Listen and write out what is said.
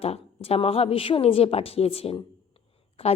যা মহাবিশ্ব নিজে পাঠিয়েছেন।